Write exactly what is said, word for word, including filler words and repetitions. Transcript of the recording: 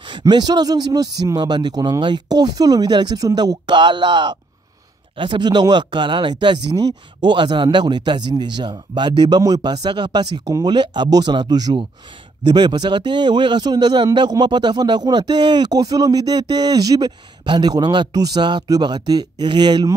Mais so nazongisi bino nsima, bandeko na ngai, Koffi Olomide alakisa biso ndako kala, alakisa biso ndako ya kala na États-Unis, oyo azala na ndako na États-Unis déjà. Badébat moko epasaka parce que Congolais abosana toujours. Débat epasaka te, Werrason nde aza na ndako, mapata afandaka kuna te, Koffi Olomide te, J B. Bandeko na ngai, tout ça toyebaka te réellement.